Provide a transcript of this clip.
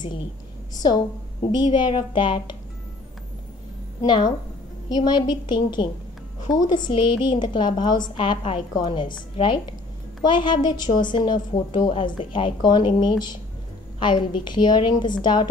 So beware of that. Now, you might be thinking who this lady in the Clubhouse app icon is, right? Why have they chosen a photo as the icon image? I will be clearing this doubt.